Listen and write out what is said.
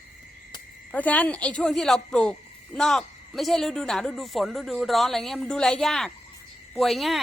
เพราะฉะนั้นไอ้ช่วงที่เราปลูกนอกไม่ใช่ฤดูหนาวฤดูฝนฤดูร้อนอะไรเงี้ยมันดูแลยาก ป่วยง่าย